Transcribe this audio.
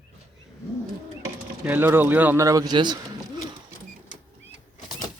Neler oluyor onlara bakacağız.